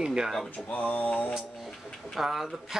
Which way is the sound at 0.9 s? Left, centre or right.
Left.